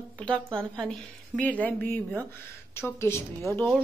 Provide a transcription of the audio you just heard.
Budaklanıp hani birden büyümüyor. Çok geç büyüyor. Doğru.